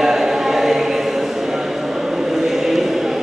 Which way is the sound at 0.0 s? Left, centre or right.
Centre.